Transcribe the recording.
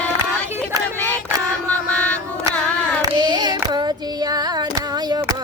રાખી તમે કામમાં ગુણાવે. ભજિયા નાય.